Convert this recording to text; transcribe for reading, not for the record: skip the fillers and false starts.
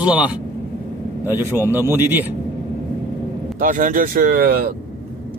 了吗？那就是我们的目的地。大神，这是。